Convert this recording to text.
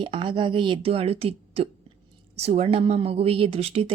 ಆಗಾಗ ಎದ್ದು ಅಳುತ್ತಿತ್ತು. ಸುವರ್ಣಮ್ಮ ಮಗುವಿಗೆ ದೃಷ್ಟಿ.